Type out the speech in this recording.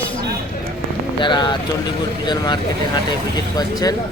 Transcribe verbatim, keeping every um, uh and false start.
যারা চণ্ডীপুর পিজন মার্কেটে হাটে ভিজিট করছেন।